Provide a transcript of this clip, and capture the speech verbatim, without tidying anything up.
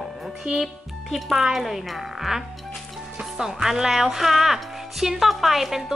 ที่ที่ป้ายเลยนะ สองอันแล้วค่ะ ชิ้นต่อไปเป็นตัว